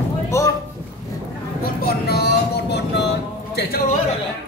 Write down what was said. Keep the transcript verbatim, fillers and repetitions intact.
Ôi, bọn bọn bọn bọn trẻ trâu đó hết rồi nhỉ?